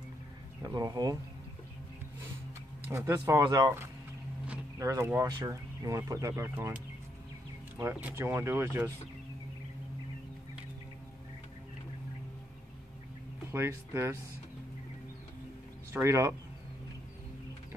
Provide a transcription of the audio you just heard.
That little hole. And if this falls out, there is a washer. You want to put that back on. But what you want to do is just place this straight up.